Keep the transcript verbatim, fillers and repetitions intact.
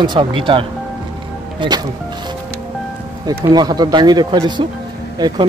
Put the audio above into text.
চাওক গীটাৰ এইখন এইখন মই হাতত দাঙি দেখুৱাই দিছোঁ। এইখন।